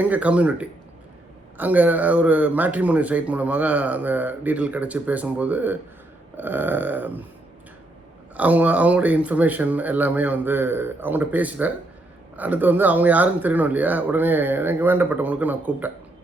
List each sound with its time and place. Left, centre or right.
0.0 s speech: centre
8.4 s speech: centre